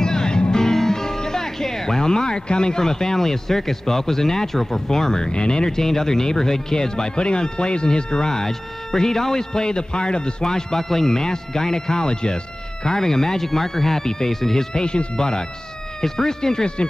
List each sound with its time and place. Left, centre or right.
0.0 s speech: centre
14.7 s speech: left